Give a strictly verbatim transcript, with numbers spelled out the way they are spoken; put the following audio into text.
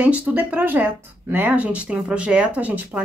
Gente, tudo é projeto, né? A gente tem um projeto, a gente planeja.